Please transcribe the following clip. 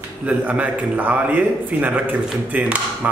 للأماكن العالية فينا نركب التنتين مع.